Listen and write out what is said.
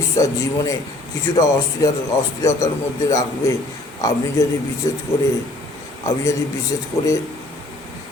জীবনে কিছুটা অস্থিরতার মধ্যে রাখবে। আপনি যদি বিশেষ করে।